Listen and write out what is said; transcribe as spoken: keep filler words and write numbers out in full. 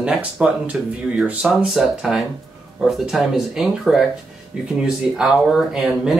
Next button to view your sunset time, or if the time is incorrect, you can use the hour and minute.